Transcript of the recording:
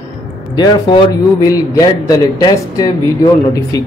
Therefore, you will get the latest video notification.